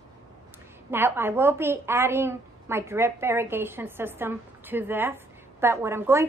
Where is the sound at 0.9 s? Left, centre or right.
Centre.